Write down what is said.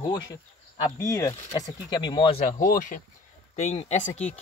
Roxa, a Bira, essa aqui que é a mimosa roxa. Tem essa aqui que